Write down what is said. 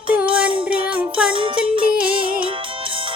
ทวนเรื่องฝันฉันดี